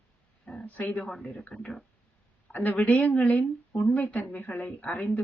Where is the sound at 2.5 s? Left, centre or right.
Left.